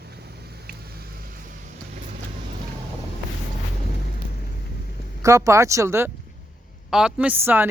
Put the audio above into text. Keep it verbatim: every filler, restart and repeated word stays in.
Kapı açıldı. altmış saniye.